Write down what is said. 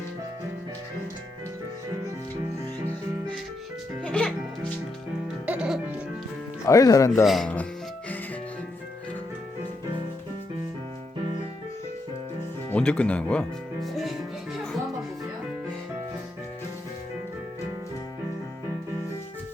아유, 잘한다. 언제 끝나는 거야? 무한 반복이야?